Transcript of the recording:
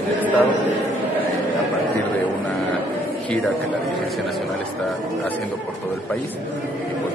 Estado, a partir de una gira que la dirigencia nacional está haciendo por todo el país. Y pues